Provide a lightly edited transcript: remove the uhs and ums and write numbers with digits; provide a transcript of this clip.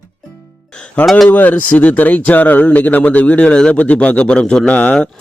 Hello viewers, இது திரைச்சாரல். இன்றைக்கி நம்ம இந்த வீடியோவில் எதை பற்றி பார்க்க போகிறோம் சொன்னால்,